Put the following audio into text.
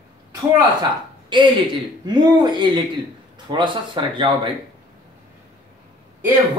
थोड़ा सा, a little, move a little, थोड़ा सा सरक जाओ भाई। ए।